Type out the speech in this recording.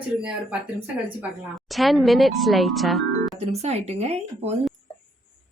வச்சிருங்க. ஒரு 10 நிமிஷம் கழிச்சு பார்க்கலாம். 10 minutes later. 10 நிமிஷம் ஆயிட்டுங்க. இப்போ வந்து.